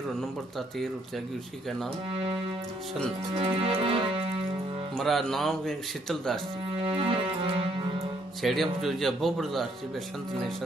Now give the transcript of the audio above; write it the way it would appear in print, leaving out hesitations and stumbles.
नम्रता तेरो त्यागी उसी का नाम संत। महाराज नाम के शीतलदास जी छेड़िया जो बोबरदास जी वे संत ने।